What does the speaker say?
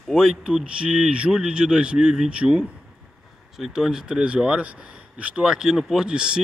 8 de julho de 2021, são em torno de 13 horas. Estou aqui no Porto de Cima.